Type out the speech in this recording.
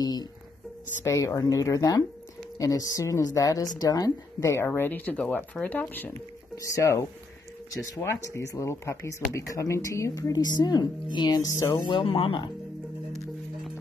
Spay or neuter them. And as soon as that is done, they are ready to go up for adoption. So just watch, these little puppies will be coming to you pretty soon, and so will Mama.